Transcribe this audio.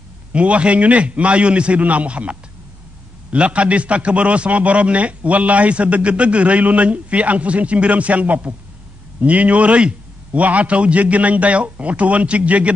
Mu waxee ñu ne maa yónni Sayyiduna Muhammad. Laqad istakbaroo, sama borom ne wallahi sa dëgg-dëgg rëylu nañ fii anfusihim ci mbiram seen bopp. Ñii ñoo rëy, waxataw jéggi nañ dayo, xutuwan ci jéggi.